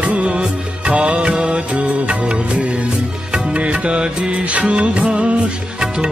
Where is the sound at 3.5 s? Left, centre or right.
Right.